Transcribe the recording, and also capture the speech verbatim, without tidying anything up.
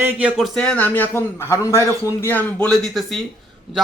ইয়ে করছেন। আমি এখন হারুন ভাইয়ের ফোন দিয়ে আমি বলে দিতেছি। যে।